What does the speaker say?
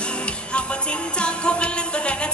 หากว่าจริงจังคบเล่นๆก็ได้นะ